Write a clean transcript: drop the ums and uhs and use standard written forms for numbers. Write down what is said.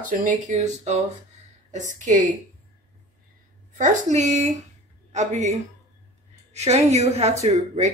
To make use of a scale. Firstly, I'll be showing you how to